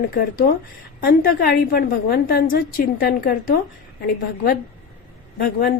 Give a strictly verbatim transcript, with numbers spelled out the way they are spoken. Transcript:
करतो, अंतकाळी पण भगवंतांचंच चिंतन करतो आणि भगवत भगवंत.